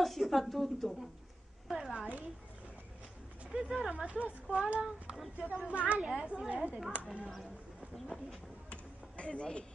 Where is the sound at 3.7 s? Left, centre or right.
Right.